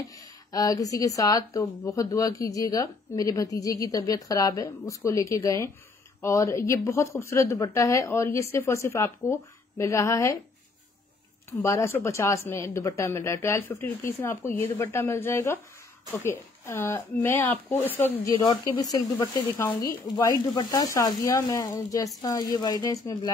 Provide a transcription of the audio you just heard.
किसी के साथ तो बहुत दुआ कीजिएगा, मेरे भतीजे की तबीयत ख़राब है, उसको लेके गए। और ये बहुत खूबसूरत दुपट्टा है और ये सिर्फ और सिर्फ आपको मिल रहा है 1250 में दुपट्टा मिल रहा है। 1250 रुपीज़ में आपको ये दुपट्टा मिल जाएगा। ओके, मैं आपको इस वक्त जे डॉट के भी सिल्क दुपट्टे दिखाऊंगी। वाइट दुपट्टा साजिया, मैं जैसा ये वाइट है इसमें ब्लैक।